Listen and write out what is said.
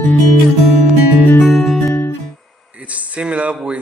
It's similar with